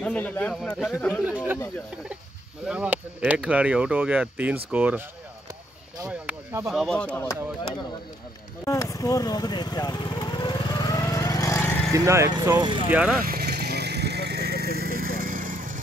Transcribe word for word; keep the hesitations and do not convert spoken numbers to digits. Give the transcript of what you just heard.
एक खिलाड़ी आउट हो गया, तीन स्कोर। स्कोर रोक दे। कितना? एक सौ ग्यारह।